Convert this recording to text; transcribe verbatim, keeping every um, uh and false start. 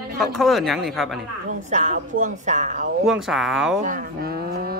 เขาเขาเอิ้นหยังนี่ครับอันนี้ พ่วงสาวพ่วงสาว พ่วงสาว ค่ะ อ๋อ